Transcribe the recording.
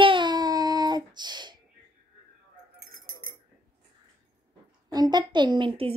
Catch. Entertainment is.